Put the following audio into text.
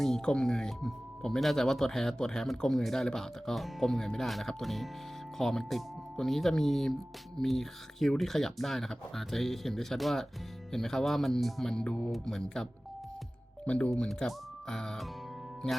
มีก้มเงย ผมไม่แน่ใจว่าตัวแท้มันก้มเงยได้หรือเปล่า แต่ก็ก้มเงยไม่ได้นะครับ ตัวนี้คอมันติด ตัวนี้จะมีคิ้วที่ขยับได้นะครับ อาจจะเห็นได้ชัดว่าเห็นไหมครับว่ามันดูเหมือนกับ ง